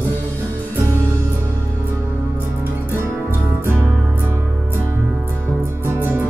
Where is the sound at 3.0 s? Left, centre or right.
Right.